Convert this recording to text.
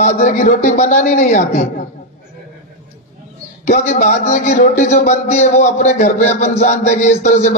बाजरे की रोटी बनानी नहीं आती, क्योंकि बाजरे की रोटी जो बनती है वो अपने घर पे अपन जानते हैं कि इस तरह से।